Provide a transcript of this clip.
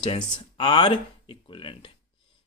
R equivalent.